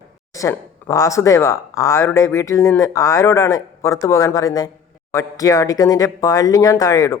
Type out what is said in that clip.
മുത്തശ്ശൻ, വാസുദേവ, ആരുടെ വീട്ടിൽ നിന്ന് ആരോടാണ് പുറത്തു പോകാൻ പറയുന്നത്? ഒറ്റ അടിക്കുന്നതിന്റെ പല്ല് ഞാൻ താഴെയിടും.